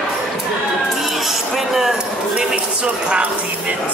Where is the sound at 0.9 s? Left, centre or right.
Centre.